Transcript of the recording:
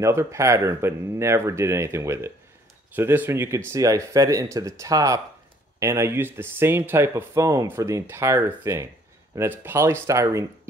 Another pattern, but never did anything with it. So this one you could see I fed it into the top and I used the same type of foam for the entire thing. And that's polystyrene.